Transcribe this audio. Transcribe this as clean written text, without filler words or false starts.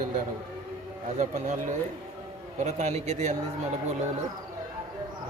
आज आपण आलो आहे परत. अनिकेत यांनीच मला बोलवलं.